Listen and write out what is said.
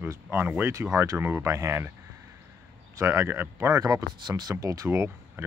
It was on way too hard to remove it by hand. So I wanted to come up with some simple tool.